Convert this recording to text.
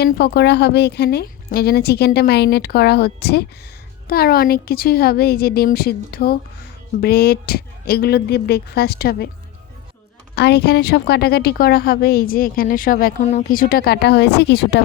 Chicken pakora হবে এখানে, এই জন্য চিকেনটা ম্যারিনেট করা হচ্ছে। তো আরও অনেক কিছুই হবে, এই যে ডিম সিদ্ধ, ব্রেড, এগুলো দিয়ে ব্রেকফাস্ট হবে। আর এখানে সব কাটাকাটি করা হবে। এই যে এখানে সব এখনও কিছুটা কাটা হয়েছে, কিছুটা।